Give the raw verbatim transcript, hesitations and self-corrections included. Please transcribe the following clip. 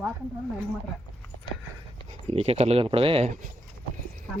నీకే కళ్ళు కనపడవే.